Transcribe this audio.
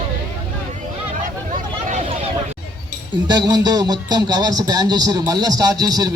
ఇంతకుముందు మొత్తం covers ban చేసిర్రు, మళ్ళీ స్టార్ట్ చేసిర్రు.